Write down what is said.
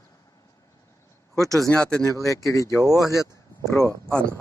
Хочу зняти невеликий відеоогляд про ангар.